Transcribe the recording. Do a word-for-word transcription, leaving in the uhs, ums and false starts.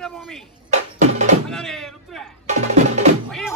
ಭೂಮಿ. ಅಲರೇ ರುದ್ರ.